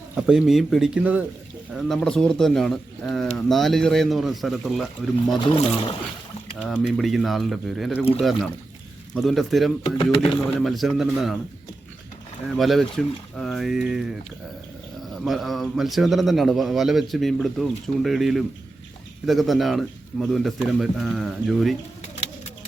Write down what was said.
അപ്പോൾ ഈ മീൻ പിടിക്കുന്നത് നമ്മുടെ സുഹൃത്ത് തന്നെയാണ്. നാലുചിറ എന്ന് പറയുന്ന സ്ഥലത്തുള്ള ഒരു മധു എന്നാണ് മീൻ പിടിക്കുന്ന ആളുടെ പേര്. എന്റെ ഒരു കൂട്ടുകാരനാണ്. മധുവിന്റെ സ്ഥിരം ജോലി എന്ന് പറഞ്ഞാൽ മത്സ്യബന്ധനം തന്നെയാണ്. വല വെച്ചും ഈ മത്സ്യബന്ധനം തന്നെയാണ്. വല വെച്ച് മീൻപിടുത്തവും ചൂണ്ടയിടിയിലും ഇതൊക്കെ തന്നെയാണ് മധുവിന്റെ സ്ഥിരം ജോലി.